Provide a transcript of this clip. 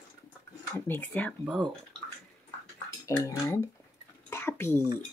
That makes that Bo. And Pappy.